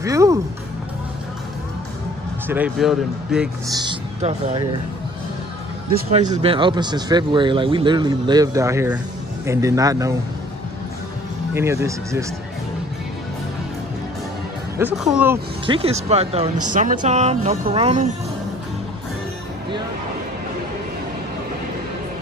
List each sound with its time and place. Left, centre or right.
0.0 s speech: centre
2.4 s speech: centre
5.9 s speech: centre
11.5 s speech: centre
14.8 s speech: centre